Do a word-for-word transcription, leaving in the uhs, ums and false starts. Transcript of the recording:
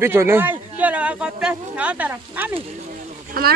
Bicho, ¿no? Yo lo voy a comprar. No, pero mami.